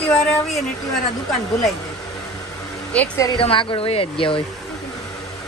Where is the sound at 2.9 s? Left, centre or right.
Centre.